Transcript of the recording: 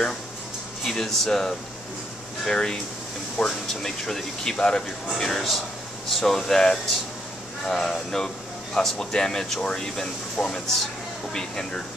Heat is very important to make sure that you keep out of your computers so that no possible damage or even performance will be hindered.